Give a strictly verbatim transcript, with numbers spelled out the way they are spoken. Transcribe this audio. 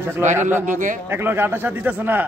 বাইরের লোক ঢোকে। এক লগে আটা দিতেছে না।